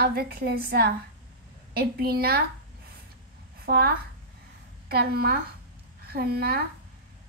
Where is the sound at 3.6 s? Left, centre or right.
Right.